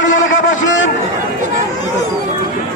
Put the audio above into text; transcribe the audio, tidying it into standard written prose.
এলাকাবাসী।